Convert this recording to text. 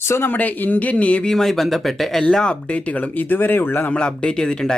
So നമ്മുടെ Indian നേവിയുമായി ബന്ധപ്പെട്ട് എല്ലാ അപ്ഡേറ്റുകളും ഇതുവരെയുള്ള നമ്മൾ അപ്ഡേറ്റ് ചെയ്തിട്ടുണ്ടായിരുന്ന.